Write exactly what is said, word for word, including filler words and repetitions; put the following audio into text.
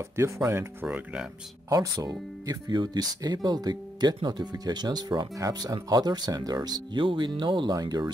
Different programs. Also, if you disable the Get Notifications from Apps and Other Senders, you will no longer